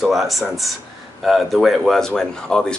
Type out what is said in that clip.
A lot since the way it was when all these